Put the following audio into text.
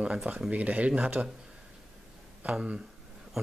Einfach im Wege der Helden hatte. Und